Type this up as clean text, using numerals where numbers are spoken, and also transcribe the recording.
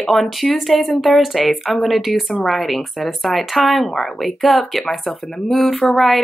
On Tuesdays and Thursdays, I'm gonna do some writing, set aside time where I wake up, get myself in the mood for writing.